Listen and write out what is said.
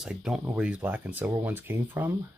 I don't know where these black and silver ones came from.